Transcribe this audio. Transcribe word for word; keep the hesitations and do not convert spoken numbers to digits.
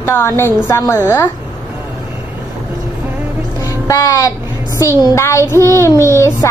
ต่อหนึ่งเสมอ แปด สิ่งใดที่มี